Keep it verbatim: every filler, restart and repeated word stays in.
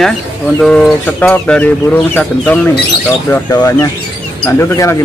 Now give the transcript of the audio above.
Ya, untuk stok dari burung sagentong nih atau pure Jawanya. Nanti untuk yang lagi